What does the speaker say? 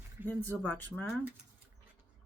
Więc zobaczmy.